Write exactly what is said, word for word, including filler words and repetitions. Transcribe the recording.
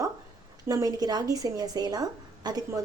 நம்ம இன்றைக்கி ராகி சேமியா செய்யலாம். அதுக்கு முதல்ல.